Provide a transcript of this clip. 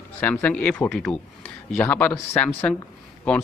Samsung A42, यहाँ पर Samsung.